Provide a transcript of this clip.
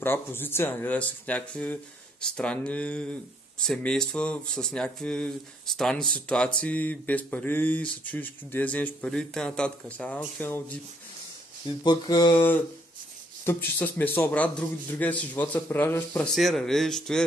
позиция, нали, да си в някакви странни семейства, с някакви странни ситуации, без пари, и се чудиш къде вземеш пари и т.н. Сега това е много дип. И пък тъпчеш с месо, брат, другия си живот се прераждаш прасе, нали, що е?